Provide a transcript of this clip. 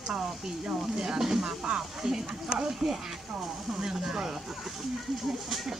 ពីរដងទៀតអានេះមកផ្អប់ទៀត អាកលគេអាក ហ្នឹងហើយ។